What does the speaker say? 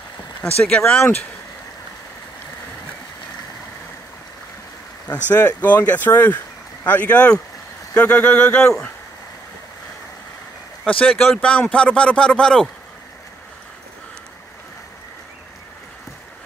That's it, get round. That's it, go on, get through. Out you go. Go, go, go, go, go. That's it, go down, paddle, paddle, paddle, paddle.